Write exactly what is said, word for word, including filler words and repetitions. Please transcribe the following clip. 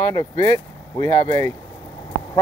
Honda Fit. We have a